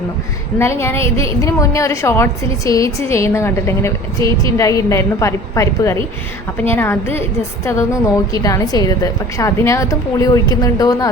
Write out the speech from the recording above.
എന്നാലും ഞാൻ ഇതിന് മുന്നേ ഒരു ഷോർട്സിൽ ചേച്ചി ചെയ്യുന്ന കണ്ടിട്ട് ഇങ്ങനെ ചേച്ചി ഉണ്ടാക്കിയിട്ടുണ്ടായിരുന്നു പരിപ്പ് കറി. അപ്പം ഞാൻ അത് ജസ്റ്റ് അതൊന്ന് നോക്കിയിട്ടാണ് ചെയ്തത്. പക്ഷെ അതിനകത്തും പുളി ഒഴിക്കുന്നുണ്ടോയെന്ന്.